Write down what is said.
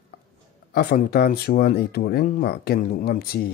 A fanu tan chuan eitur engmah ken luh ngam chi.